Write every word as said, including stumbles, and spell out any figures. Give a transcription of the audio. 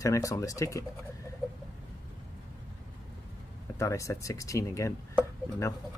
ten X on this ticket. I thought I said sixteen again. No.